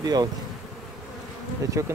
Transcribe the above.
Ia uite. Deci eu când